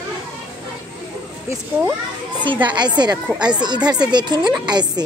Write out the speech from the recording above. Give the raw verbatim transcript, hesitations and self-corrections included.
इसको सीधा ऐसे रखो, ऐसे इधर से देखेंगे ना, ऐसे।